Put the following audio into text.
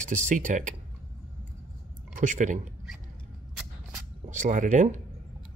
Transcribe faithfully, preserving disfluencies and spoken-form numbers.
The C Tech push fitting. Slide it in.